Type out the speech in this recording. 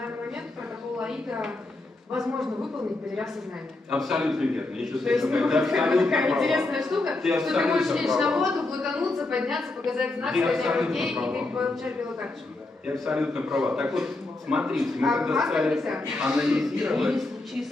Момент протокол АИДа возможно выполнить, потеряв сознание. Абсолютно верно. Я сейчас То есть, ну, ты абсолютно такая права. Интересная штука, Ты что ты можешь лечь на воду, блокануться, подняться, показать знак, Ты сказать окей, и ты получаешь белую карточку. Ты абсолютно права. Так вот, смотрите, мы когда стали анализировать...